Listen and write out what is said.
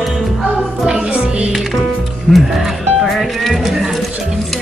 I just ate a burger and half a chicken.